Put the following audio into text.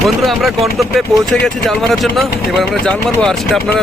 বন্ধুরা, আমরা গন্তব্যে পৌঁছে গেছি জাল মারার জন্য। এবার আমরা জাল মারবো, আর সেটা আপনারা